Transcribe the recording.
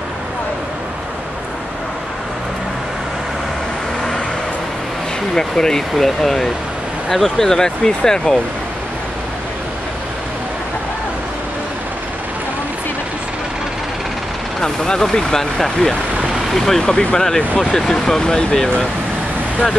Hű, mekkora épület. Aj. Ez most mi ez a Westminster Hall? Nem tudom, ez a Big Ben, te hülye. Itt vagyunk a Big Ben előtt, most jöttünk fel izéből. Tehát.